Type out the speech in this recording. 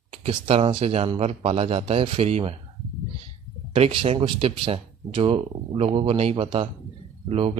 कि किस तरह से जानवर पाला जाता है फ्री में। ट्रिक्स हैं, कुछ टिप्स हैं जो लोगों को नहीं पता, लोग।